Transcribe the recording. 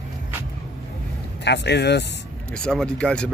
Das ist es. Ist einfach die geilste.